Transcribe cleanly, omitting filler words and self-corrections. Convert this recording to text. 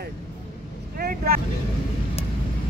Straight.